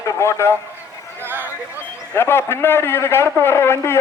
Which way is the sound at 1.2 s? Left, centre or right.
Right.